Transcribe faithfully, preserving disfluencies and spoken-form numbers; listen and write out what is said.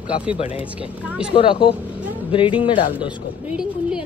काफी बड़े हैं इसके। इसको रखो, ब्रीडिंग में डाल दो इसको। ब्रीडिंग खुली है।